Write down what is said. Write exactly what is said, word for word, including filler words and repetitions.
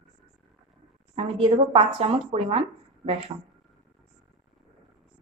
আমি দিয়ে দেবো পাঁচ চামচ পরিমাণ বেসন।